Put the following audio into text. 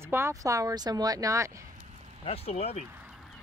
Wildflowers and whatnot. That's the levee.